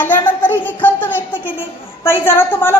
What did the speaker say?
आल्यानंतर हिने खंत व्यक्त केली, ताई जरा तुम्हाला.